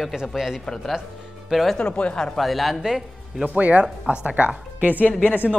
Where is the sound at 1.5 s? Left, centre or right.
Centre.